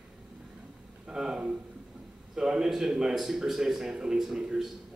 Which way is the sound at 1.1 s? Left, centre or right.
Centre.